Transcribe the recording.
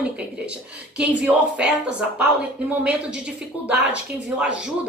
Única igreja que enviou ofertas a Paulo em momento de dificuldade, que enviou ajuda.